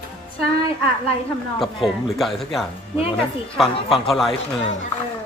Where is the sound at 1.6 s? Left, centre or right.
Centre.